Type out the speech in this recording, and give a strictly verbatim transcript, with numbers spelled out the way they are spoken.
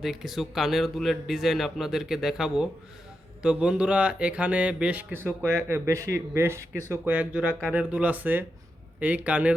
কিছু কানের দুলের ডিজাইন আপনাদেরকে দেখাবো। তো বন্ধুরা, এখানে বেশ কিছু কয়েক বেশি বেশ কিছু কয়েক জোড়া কানের দুল আছে। এই কানের।